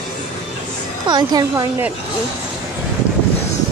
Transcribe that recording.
Oh, I can't find it.